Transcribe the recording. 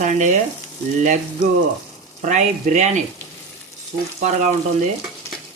అండి, leg fry biryani సూపర్గా ఉంటుంది.